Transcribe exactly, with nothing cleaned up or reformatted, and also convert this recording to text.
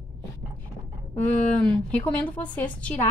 Hum, recomendo vocês tirar.